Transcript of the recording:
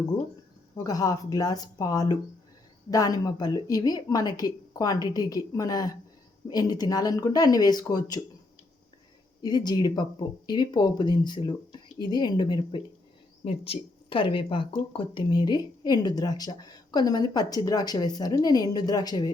ఒక half glass పాలు, దానిమ్మ పళ్ళు. ఇవి మనకి క్వాంటిటీకి మన ఎన్ని తినాలనుకుంటే అన్ని వేసుకోవచ్చు. ఇది జీడిపప్పు, ఇవి పోపు దినుసులు, ఇది ఎండుమిరపి మిర్చి, కరివేపాకు, కొత్తిమీర, ఎండు ద్రాక్ష. కొంతమంది పచ్చి ద్రాక్ష వేస్తారు, నేను ఎండు ద్రాక్ష.